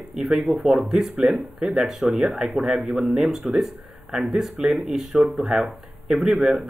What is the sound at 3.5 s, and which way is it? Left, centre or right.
Speech, centre.